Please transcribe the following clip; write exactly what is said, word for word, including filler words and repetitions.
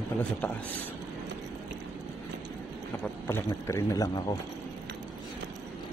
Pala sa taas. Dapat pala nag-train na lang ako.